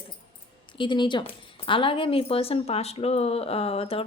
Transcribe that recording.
ఇది నిజం. అలాగే మీ పర్సన్ పాస్ట్లో థర్డ్.